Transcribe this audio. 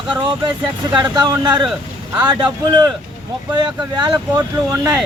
ఒక రూపాయి సెక్స్ కడతా ఉన్నారు. ఆ డబ్బులు 31,000 కోట్లు ఉన్నాయి.